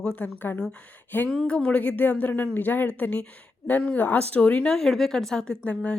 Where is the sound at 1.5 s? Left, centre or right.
Centre.